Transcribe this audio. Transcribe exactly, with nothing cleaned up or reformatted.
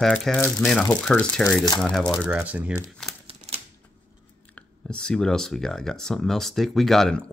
Pack has. Man, I hope Curtis Terry does not have autographs in here. Let's see what else we got. I got something else thick. We got an